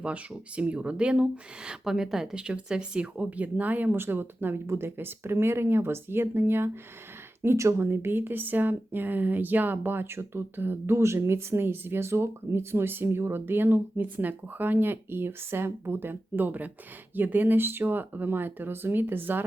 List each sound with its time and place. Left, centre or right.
0.0 s speech: right
1.8 s speech: centre
3.2 s speech: right
3.9 s speech: right
4.6 s speech: right
4.9 s speech: right
7.5 s speech: right
7.8 s speech: right